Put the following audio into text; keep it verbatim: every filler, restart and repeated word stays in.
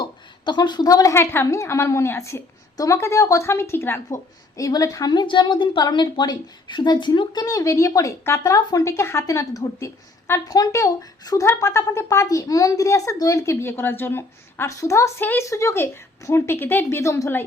তখন সুধা বলে, হ্যাঁ ঠাম্মি, আমার মনে আছে, তোমাকে দেওয়া কথা আমি ঠিক রাখবো। এই বলে ঠাম্মির জন্মদিন পালনের পরেই সুধা ঝিনুককে নিয়ে বেরিয়ে পড়ে কাতরাও ফোনটাকে হাতে নাতে ধরতে। আর ফোনটেও সুধার পাতা ফাঁদে পা দিয়ে মন্দিরে আসে দোয়েলকে বিয়ে করার জন্য। আর সুধাও সেই সুযোগে ফোনটাকে দেয় বেদম ধোলাই।